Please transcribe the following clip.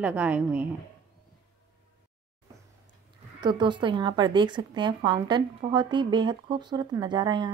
लगाए हुए हैं। तो दोस्तों यहाँ पर देख सकते हैं फाउंटेन, बहुत ही बेहद खूबसूरत नज़ारा यहाँ।